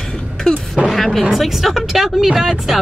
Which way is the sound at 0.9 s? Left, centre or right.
Centre.